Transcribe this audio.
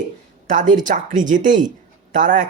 তাদের চাকরি যেতেই তারা।